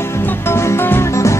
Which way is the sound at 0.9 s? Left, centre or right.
Left.